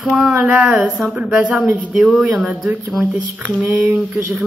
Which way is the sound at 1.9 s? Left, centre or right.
Centre.